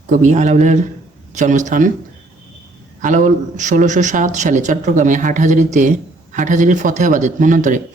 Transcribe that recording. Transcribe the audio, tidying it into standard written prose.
কবি আলাওলের জন্মস্থান। আলাওল 1607 সালে চট্টগ্রামে হাটহাজারীর ফতেহাবাদে মনান্তরে।